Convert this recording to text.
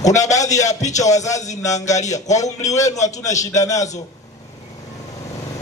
Kuna baadhi ya picha wazazi mnaangalia, kwa umri wenu hatuna shida nazo.